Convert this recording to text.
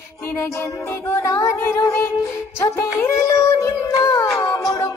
ನಿನಗೆಂದಿಗೂ ನಾನಿರುವೆ, ಜೊತೆ ಇರಲು ನಿನ್ನ.